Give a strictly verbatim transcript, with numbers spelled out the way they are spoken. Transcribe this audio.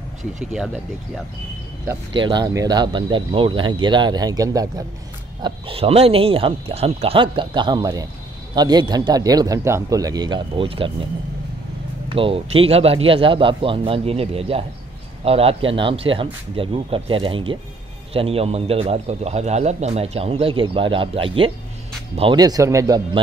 शीशे की हालत देखिए आप, सब टेढ़ा मेढ़ा बंदर मोड़ रहे हैं, गिरा रहे हैं, गंदा कर। अब समय नहीं, हम हम कहाँ कहाँ मरें। अब एक घंटा डेढ़ घंटा हमको लगेगा भोज करने में। तो ठीक है भाटिया साहब, आपको हनुमान जी ने भेजा है और आपके नाम से हम ज़रूर करते रहेंगे। शनि और मंगलवार को तो हर हालत में मैं चाहूँगा कि एक बार आप आइए भंवरेश्वर में। जब मैं।